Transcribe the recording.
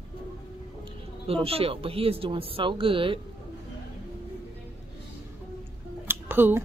Little shelf. But he is doing so good. Pooh.